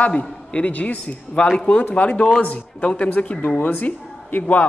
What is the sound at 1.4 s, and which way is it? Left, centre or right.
A man's voice, centre.